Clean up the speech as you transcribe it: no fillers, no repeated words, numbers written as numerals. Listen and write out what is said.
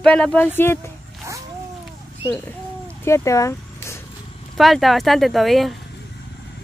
Apenas van 7. 7 van. Falta bastante todavía.